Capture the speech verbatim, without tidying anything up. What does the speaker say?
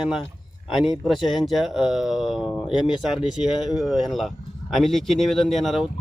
यांना आणि प्रशासनाच्या M S R D C यांना आम्ही लेखी निवेदन देणार आहोत.